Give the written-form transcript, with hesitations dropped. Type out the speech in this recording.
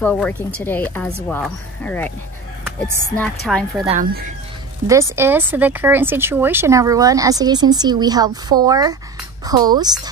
Working today as well. All right, it's snack time for them. This is the current situation, everyone. As you guys can see, we have 4 posts.